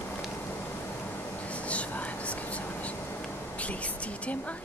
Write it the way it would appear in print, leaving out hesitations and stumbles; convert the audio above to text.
Dieses Schwein, das gibt's auch nicht. Bläst die dem ein?